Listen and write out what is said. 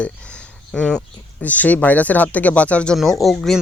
সেই ভাইরাসের হাত থেকে বাঁচার জন্য অগ্রিম।